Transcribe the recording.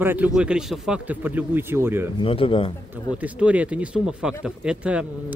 Брать любое количество фактов под любую теорию. Ну это да. Вот, история — это не сумма фактов, это